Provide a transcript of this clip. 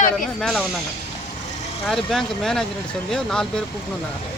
மேலே வந்தாங்க. யார் பேங்க் மேனேஜர்னு சொல்லி 4 பேர் கூப்பிட்டு வந்தாங்க.